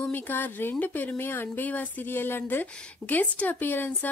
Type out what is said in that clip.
பூமிகா ரெண்டு பேருமே அன்பேவா சீரியல்ல இருந்து கெஸ்ட் அப்பியரன்ஸா.